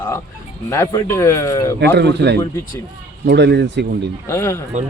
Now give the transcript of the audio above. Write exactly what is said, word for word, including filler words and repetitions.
NAFED Intervention అయింది. కొనిపించింది. Nodal ఏజెన్సీకి ఉండింది. ఆ.